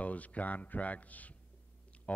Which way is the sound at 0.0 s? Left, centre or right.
Left.